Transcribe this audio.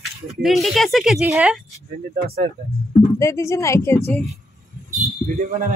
भिंडी कैसे केजी है? भिंडी 10 रुपये। दे दीजिए ना 1 केजी। वीडियो बना।